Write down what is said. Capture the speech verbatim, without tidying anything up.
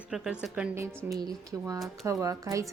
प्रकारचं condense milk किंवा खवा काहीच.